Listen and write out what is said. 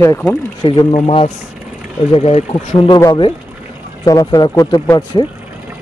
এখন, সেই জন্য মাছ এই জায়গায় খুব সুন্দরভাবে চলাফেরা করতে পারছে।